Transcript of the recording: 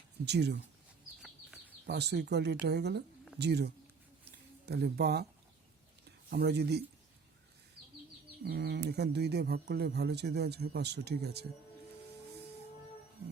0। 500 equal এটা হয়ে গেল 0। তাহলে বা আমরা যদি এখানে 2 দিয়ে ভাগ করলে ভালো চেয়ে দেওয়া আছে 500, ঠিক আছে।